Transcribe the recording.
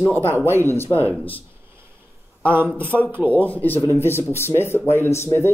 Not about Wayland's bones. The folklore is of an invisible smith at Wayland's Smithy.